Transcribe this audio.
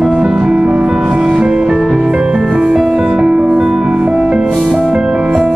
(no speech)